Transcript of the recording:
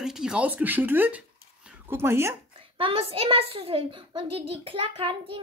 Richtig rausgeschüttelt. Guck mal hier. Man muss immer schütteln und die, die klackern, die